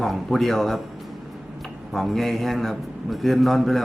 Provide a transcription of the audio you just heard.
ห้องผู้เดียวครับ ห้องใหญ่แห้งครับ เมื่อคืนนอนไปแล้ว